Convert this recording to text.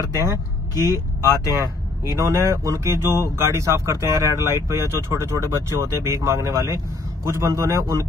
करते हैं कि आते हैं, इन्होंने उनके जो गाड़ी साफ करते हैं रेड लाइट पे, या जो छोटे छोटे बच्चे होते हैं भीख मांगने वाले, कुछ बंदों ने।